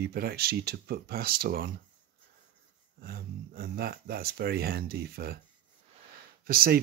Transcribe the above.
But actually to put pastel on, and that's very handy for saving.